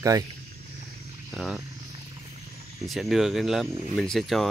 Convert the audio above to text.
Cây. Đó. Mình sẽ đưa cái lớp, mình sẽ cho.